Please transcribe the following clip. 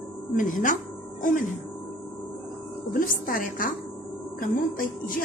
من هنا ومن هنا، وبنفس الطريقة كنمونطي الجهة.